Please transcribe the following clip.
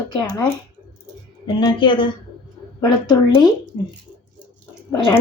ഒക്കെയാണ്. എന്നൊക്കെയത്? വെളുത്തുള്ളി.